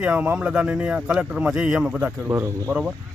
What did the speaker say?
મામલતદારની કલેક્ટરમાં જઈએ અમે બધા ખેડૂતો. બરોબર.